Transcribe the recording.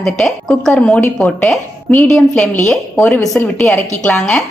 வந்துட்டு குக்கர் மூடி போட்டு மீடியம் ஃப்ளேம்லயே ஒரு விசில் விட்டு இறக்கிக்கலாங்க.